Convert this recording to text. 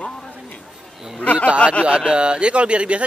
Yang beli tadi ada. Jadi kalau biar biasa.